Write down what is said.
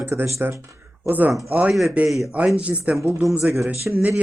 Arkadaşlar. O zaman A'yı ve B'yi aynı cinsten bulduğumuza göre şimdi nereye